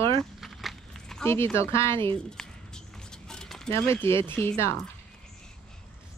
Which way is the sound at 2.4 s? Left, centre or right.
Centre.